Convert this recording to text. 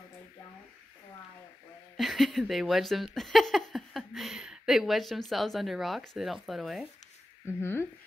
They don't fly away. They wedge them. They wedge themselves under rocks so they don't float away.